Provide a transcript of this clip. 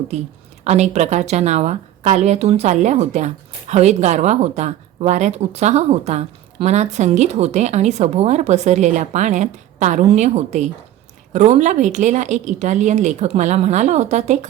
होती. अनेक प्रकारच्या नावा कालव्यातून चालल्या होत्या. हवेत गारवा होता, वाऱ्यात उत्साह होता, मनात संगीत होते आणि सभोवार पसरलेल्या पाण्यात तारुण्य होते. रोमला भेटलेला एक इटालियन लेखक मला म्हणाला होता, ते.